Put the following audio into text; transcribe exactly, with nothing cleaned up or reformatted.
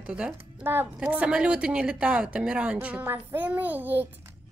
Да? Да. Так самолеты не летают, Амиранчик. Машины есть.